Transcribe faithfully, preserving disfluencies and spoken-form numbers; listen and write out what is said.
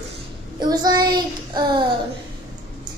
It was like uh.